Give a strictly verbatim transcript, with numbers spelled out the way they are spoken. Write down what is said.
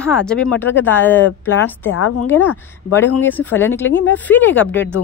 हाँ, जब ये मटर के प्लांट्स तैयार होंगे ना, बड़े होंगे, इसमें फलें निकलेंगी, मैं फिर एक अपडेट दूँगी।